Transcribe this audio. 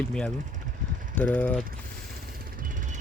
मी अजून तर.